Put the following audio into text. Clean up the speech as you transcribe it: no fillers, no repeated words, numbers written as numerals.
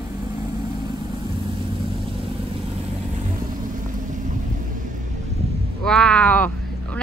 Wow.